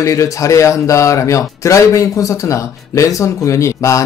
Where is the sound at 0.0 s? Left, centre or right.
Left.